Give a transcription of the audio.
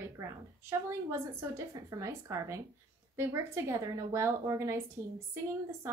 Ground. Shoveling wasn't so different from ice carving. They worked together in a well-organized team, singing the song.